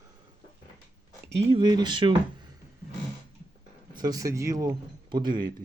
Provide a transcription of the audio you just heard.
І вирішив це все діло подивитись.